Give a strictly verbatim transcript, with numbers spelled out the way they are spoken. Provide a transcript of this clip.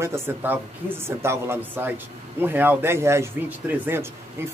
cinquenta centavos, quinze centavos lá no site, um real, dez reais, vinte, trezentos, enfim.